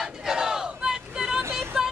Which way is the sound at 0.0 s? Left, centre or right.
Centre.